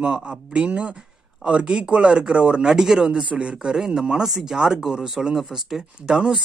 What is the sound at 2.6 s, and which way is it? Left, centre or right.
Speech, centre.